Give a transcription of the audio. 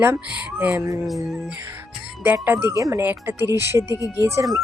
1:30টার দিকে, মানে 1:30-এর দিকে গিয়েছিলাম।